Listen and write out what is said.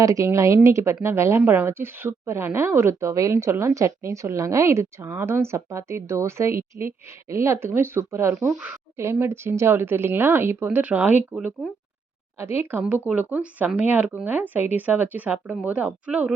இருக்கீங்களா? இன்றைக்கி பார்த்தீங்கன்னா வெள்ளாம்பழம் வச்சு சூப்பரான ஒரு துவையல்னு சொல்லலாம், சட்னின்னு சொல்லலாங்க. இது சாதம், சப்பாத்தி, தோசை, இட்லி எல்லாத்துக்குமே சூப்பராக இருக்கும். கிளைமேட் சேஞ்ச் ஆகுது இல்லைங்களா? இப்போ வந்து ராகி கூழுக்கும் அதே கம்பு கூழுக்கும் செம்மையாக இருக்குங்க. சைடிஷாக வச்சு சாப்பிடும்போது அவ்வளோ ஒரு